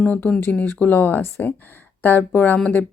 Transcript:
নতুন জিনিসগুলোও আছে। তারপর আমাদের।